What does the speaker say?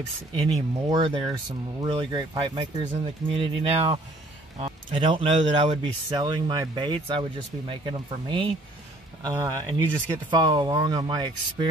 Anymore. There are some really great pipe makers in the community now. I don't know that I would be selling my baits. I would just be making them for me. And you just get to follow along on my experience.